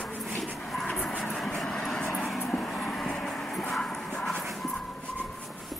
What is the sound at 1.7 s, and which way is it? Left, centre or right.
Vehicle, centre.